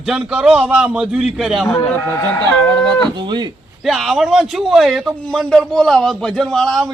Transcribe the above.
ભજન કરો હવે, આ મજૂરી કર્યા વગર. ભજન તો આવડવા તો જોવી. તે આવડવા શું હોય? એ તો મંડળ બોલાવે, ભજન વાળા આવે.